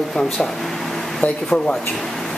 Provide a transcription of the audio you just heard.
Thumbs up. Thank you for watching.